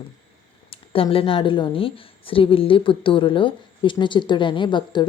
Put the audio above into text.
తమిళనాడులోని శ్రీవిల్లిపుత్తూరులో విష్ణుచిత్తుడనే భక్తుడు.